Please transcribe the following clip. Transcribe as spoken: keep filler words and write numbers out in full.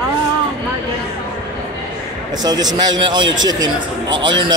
Oh my goodness. And so just imagine that on your chicken, on your nugget.